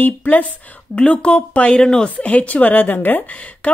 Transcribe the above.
Plus glucopyranose, H வராதாங்க.